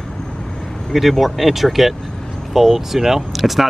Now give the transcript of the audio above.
You can do more intricate folds, you know? It's not